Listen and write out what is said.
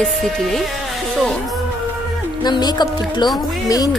సిటీనే. So నా makeup కిట్లో main.